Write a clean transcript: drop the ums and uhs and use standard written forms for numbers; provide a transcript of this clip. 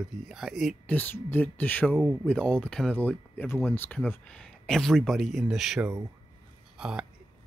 The show with all the kind of like everyone's kind of everybody in the show.